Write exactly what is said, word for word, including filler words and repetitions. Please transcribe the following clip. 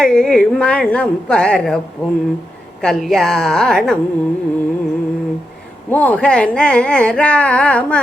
மணம் பரப்பும் கல்யாணம். மோகன ராம.